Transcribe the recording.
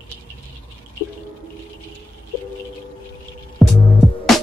(no speech)